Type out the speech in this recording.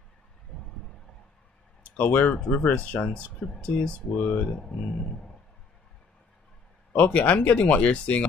Where reverse transcriptase would. Okay, I'm getting what you're saying.